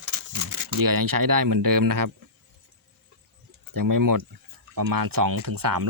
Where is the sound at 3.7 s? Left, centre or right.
Right.